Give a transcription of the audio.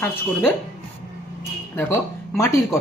Search করবে, দেখো মাটির কথা।